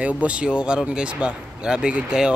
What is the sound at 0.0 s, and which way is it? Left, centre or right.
Speech, centre.